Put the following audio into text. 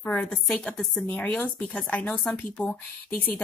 For the sake of the scenarios, because I know some people, they say